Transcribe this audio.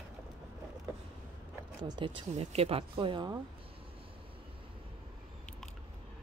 또 대충 몇 개 봤고요.